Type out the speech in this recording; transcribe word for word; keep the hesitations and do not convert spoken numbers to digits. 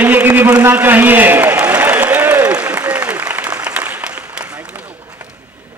चाहिए कि नहीं बढ़ना चाहिए?